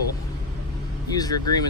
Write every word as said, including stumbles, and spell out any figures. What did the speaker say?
User agreement.